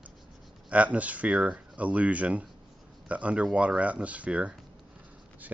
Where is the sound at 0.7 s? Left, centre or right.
Centre.